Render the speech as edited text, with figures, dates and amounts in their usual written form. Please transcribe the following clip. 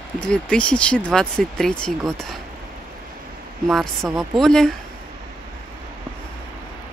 2023 год. Марсово поле.